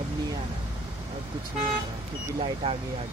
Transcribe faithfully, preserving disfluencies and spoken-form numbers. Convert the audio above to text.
अब नहीं आ रहा, अब कुछ नहीं आ रहा क्योंकि लाइट आ गई।